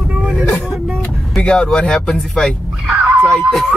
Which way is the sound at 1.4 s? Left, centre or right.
Centre.